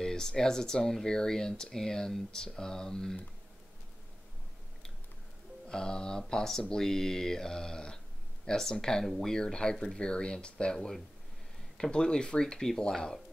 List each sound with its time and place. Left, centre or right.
0.0 s speech: centre
5.7 s speech: centre